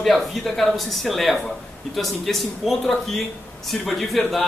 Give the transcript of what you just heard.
A vida, cara, você se eleva. Então, assim, que esse encontro aqui sirva de verdade.